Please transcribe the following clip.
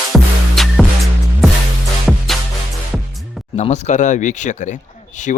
ನಮಸ್ಕಾರ ವೀಕ್ಷಕರೇ, ಶಿವ.